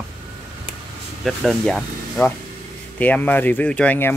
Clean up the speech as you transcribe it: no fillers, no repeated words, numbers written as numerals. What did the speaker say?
Rất đơn giản. Rồi thì em review cho anh em.